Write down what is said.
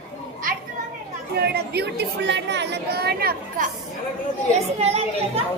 அடுத்து வாங்க, எங்களோட பியூட்டிஃபுல்லான அழகான அக்கா. Dress நல்லா இருக்குல்லக்கா?